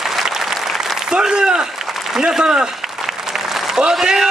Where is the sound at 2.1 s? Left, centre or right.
Centre.